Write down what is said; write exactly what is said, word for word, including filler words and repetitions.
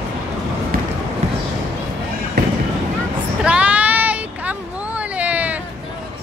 Strike Amole!